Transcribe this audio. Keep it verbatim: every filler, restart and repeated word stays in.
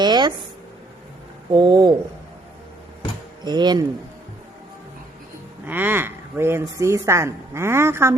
S O N นะ rain season นะคำ.